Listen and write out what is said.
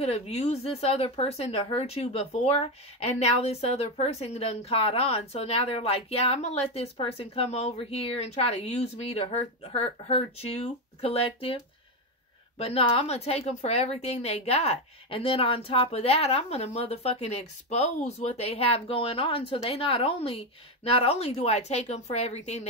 Could have used this other person to hurt you before, and now this other person done caught on. So now they're like, yeah, I'm gonna let this person come over here and try to use me to hurt you, collective. But no, I'm gonna take them for everything they got. And then on top of that, I'm gonna motherfucking expose what they have going on. So they not only do I take them for everything